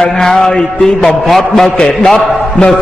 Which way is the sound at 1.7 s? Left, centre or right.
Centre.